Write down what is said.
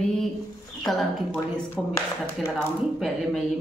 Colour की polish को mix करके लगाऊंगी। पहले मैं ये।